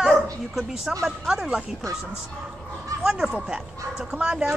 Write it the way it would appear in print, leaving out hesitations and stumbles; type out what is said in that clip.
You could be some other lucky person's wonderful pet. So come on down.